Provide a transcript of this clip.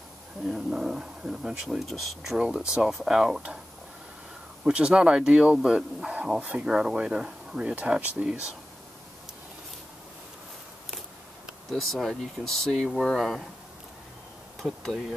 And it eventually just drilled itself out, which is not ideal, but I'll figure out a way to reattach these. This side you can see where I put the